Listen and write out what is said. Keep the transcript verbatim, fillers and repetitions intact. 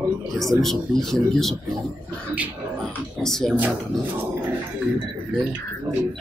Qui a servi son pays, qui aime bien son pays, a pensé à un moment donné qu'il pouvait.